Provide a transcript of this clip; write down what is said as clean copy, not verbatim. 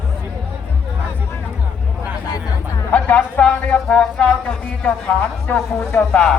พระอาจารย์สร้างได้บอกกล่าวเจ้าที่เจ้าฐานเจ้าปู่เจ้าตา